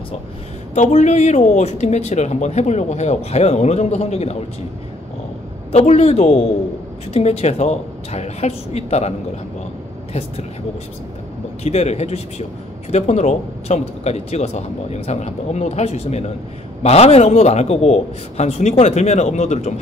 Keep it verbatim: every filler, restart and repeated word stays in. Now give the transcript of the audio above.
더블유이로 슈팅 매치를 한번 해보려고 해요. 과연 어느 정도 성적이 나올지. 어, 더블유이도 슈팅 매치에서 잘 할 수 있다라는 걸 한번 테스트를 해보고 싶습니다. 한번 기대를 해주십시오. 휴대폰으로 처음부터 끝까지 찍어서 한번 영상을 한번 업로드 할 수 있으면은, 망하면 업로드 안 할 거고 한 순위권에 들면은 업로드를 좀.